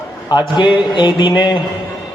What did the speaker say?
আজকে এই দিনে।